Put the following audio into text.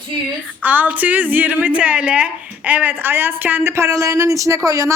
620 TL. Evet, Ayaz kendi paralarının içine koyuyor. Ne